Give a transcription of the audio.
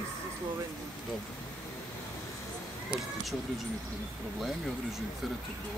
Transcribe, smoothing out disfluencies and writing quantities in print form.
Za Sloveniju. Dobro. Postojat će određeni problemi, određeni teret odgovornosti.